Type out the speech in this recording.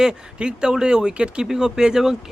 ঠিক তা উল্টে উইকেট কিপিংও পেয়ে যাবেন।